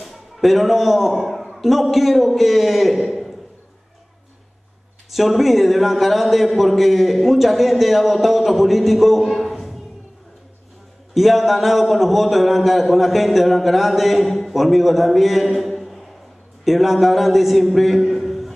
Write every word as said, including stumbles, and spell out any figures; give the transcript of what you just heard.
Pero no, no quiero que se olvide de Blanca Grande, porque mucha gente ha votado a otros políticos y han ganado con los votos de Blanca, con la gente de Blanca Grande, conmigo también. Y Blanca Grande siempre.